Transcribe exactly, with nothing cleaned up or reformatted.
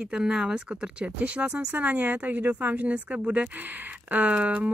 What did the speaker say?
Ten nález kotrče. Těšila jsem se na ně, takže doufám, že dneska bude uh,